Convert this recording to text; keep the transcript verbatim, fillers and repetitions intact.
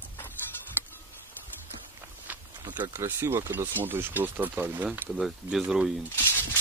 А как красиво, когда смотришь просто так, да? Когда без руин.